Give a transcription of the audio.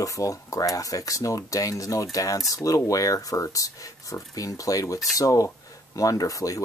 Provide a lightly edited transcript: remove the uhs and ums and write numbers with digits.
Beautiful graphics, no dings, no dents, little wear for being played with so wonderfully.